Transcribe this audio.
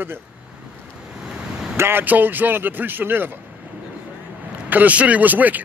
Them. God told Jonah to preach to Nineveh because the city was wicked.